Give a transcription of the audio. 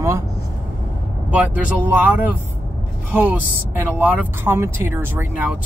But there's a lot of posts and a lot of commentators right now.